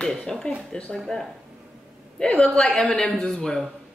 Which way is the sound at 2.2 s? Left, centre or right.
Centre.